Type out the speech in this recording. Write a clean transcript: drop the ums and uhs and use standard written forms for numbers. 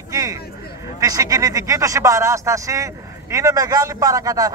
Τη συγκινητική του συμπαράσταση είναι μεγάλη παρακαταθήκη.